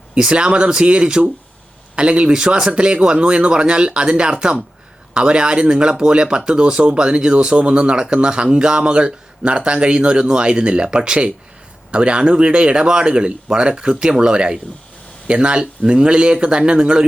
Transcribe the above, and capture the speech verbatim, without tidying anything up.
ഇസ്ലാം മതം സ്വീകരിച്ചു അല്ലെങ്കിൽ വിശ്വാസത്തിലേക്ക് വന്നു എന്ന് പറഞ്ഞാൽ അതിൻ്റെ അർത്ഥം അവരാരും നിങ്ങളെപ്പോലെ പത്ത് ദിവസവും പതിനഞ്ച് ദിവസവും ഒന്നും നടക്കുന്ന ഹങ്കാമകൾ നടത്താൻ കഴിയുന്നവരൊന്നും ആയിരുന്നില്ല. പക്ഷേ അവരണുവിട ഇടപാടുകളിൽ വളരെ കൃത്യമുള്ളവരായിരുന്നു. എന്നാൽ നിങ്ങളിലേക്ക് തന്നെ നിങ്ങളൊരു